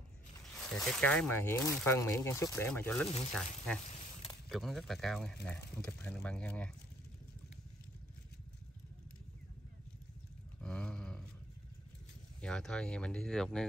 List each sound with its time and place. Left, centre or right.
0.7 s speech: centre
10.6 s a sound: centre
12.4 s speech: centre